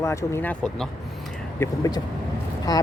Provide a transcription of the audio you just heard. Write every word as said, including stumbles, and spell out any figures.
ว่าช่วงนี้หน้าฝนเนาะ เดี๋ยวผมไปจะ พา